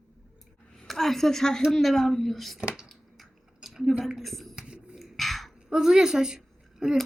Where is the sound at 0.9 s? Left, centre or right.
Centre.